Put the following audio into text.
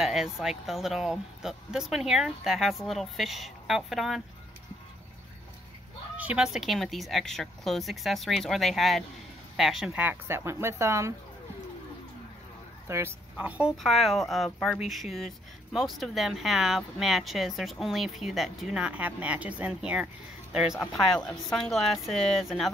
Is like the little, this one here that has a little fish outfit on. She must have came with these extra clothes accessories, or they had fashion packs that went with them. There's a whole pile of Barbie shoes. Most of them have matches. There's only a few that do not have matches in here. There's a pile of sunglasses, another